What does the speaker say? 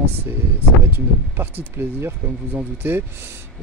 Ça va être une partie de plaisir, comme vous en doutez.